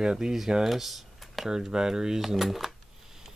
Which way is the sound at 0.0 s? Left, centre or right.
Centre.